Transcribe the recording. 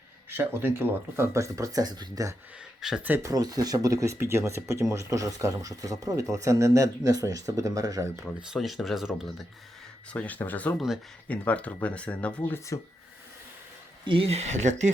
Ще 1 кВт. Ну, там, бачите, процеси тут йде. Ще цей провід ще буде колись під'єднуватися, потім, може, теж розкажемо, що це за провід, але це не сонячний, це буде мережевий провід. Сонячний вже зроблений. Сонячний вже зроблений, інвертор винесений на вулицю. І для тих,